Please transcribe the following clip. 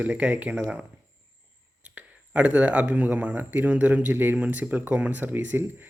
അയക്കേണ്ടതാണ്. അടുത്തത് അഭിമുഖമാണ്. തിരുവനന്തപുരം ജില്ലയിൽ municipal common സർവീസിൽ.